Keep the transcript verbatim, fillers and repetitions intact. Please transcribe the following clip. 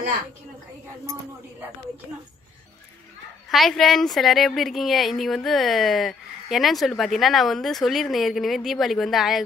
Hi friends, எல்லோரும் எப்படி இருக்கீங்க? இன்றைக்கி வந்து என்னன்னு சொல்லி பார்த்தீங்கன்னா, நான் வந்து சொல்லியிருந்தேன் ஏற்கனவே தீபாவளிக்கு வந்து ஆயா.